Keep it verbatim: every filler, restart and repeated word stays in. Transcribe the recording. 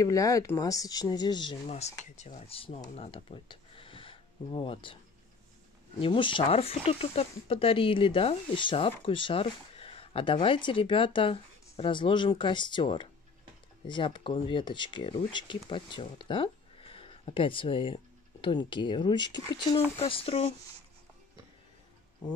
Объявляют масочный режим. Маски одевать снова надо будет. Вот. Ему шарф тут, тут подарили, да? И шапку, и шарф. А давайте, ребята, разложим костер. Зябко он веточки, ручки потер, да? Опять свои тонкие ручки потянул к костру.